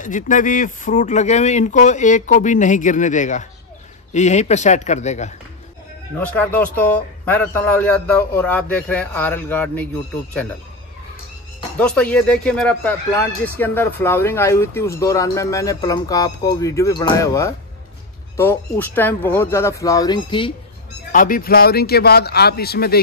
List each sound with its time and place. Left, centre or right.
0.0 s speech: left
6.1 s a man's voice: centre
11.8 s speech: centre
21.1 s speech: left